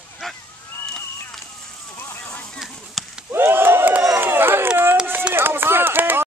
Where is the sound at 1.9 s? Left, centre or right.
Left.